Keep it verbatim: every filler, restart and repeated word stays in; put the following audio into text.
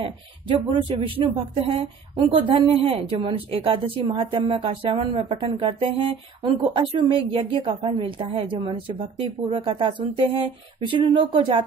जो पुरुष विष्णु भक्त हैं उनको धन्य है। जो मनुष्य एकादशी महात्म्य का श्रवण में पठन करते हैं उनको अश्वमेध यज्ञ का फल मिलता है। जो मनुष्य भक्ति पूर्वक कथा सुनते हैं विष्णु लोक को जाते।